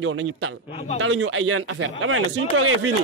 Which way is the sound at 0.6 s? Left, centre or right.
Left.